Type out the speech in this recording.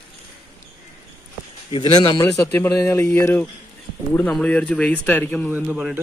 ഇതിനെ നമ്മൾ സത്യം പറഞ്ഞു കഴിഞ്ഞാൽ ഈ ഒരു കൂട് നമ്മൾ വിചാരിച്ച് വേസ്റ്റ് ആയിരിക്കും എന്ന് പറഞ്ഞിട്ട്.